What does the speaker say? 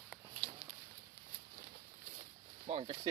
มองจัก